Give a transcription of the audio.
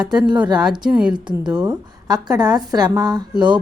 అతనిలో రాజ్యం ఏలుతుందో అక్కడ శ్రమ,